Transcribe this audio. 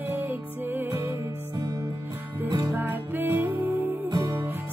Exist bit by bit.